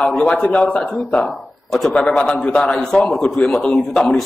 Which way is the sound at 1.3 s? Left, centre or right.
Centre.